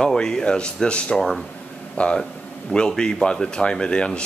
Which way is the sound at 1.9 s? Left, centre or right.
Centre.